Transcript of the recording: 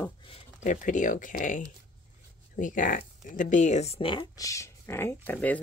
They're pretty okay. We got the Biznatch, right? The